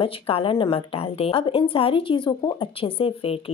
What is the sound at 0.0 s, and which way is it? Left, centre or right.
A woman's voice, left.